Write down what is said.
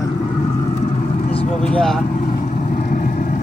This is what we got.